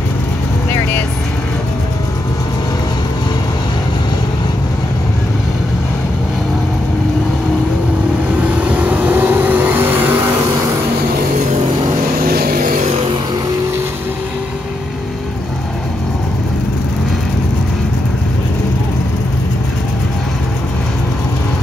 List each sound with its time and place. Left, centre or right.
8.4 s vehicle: centre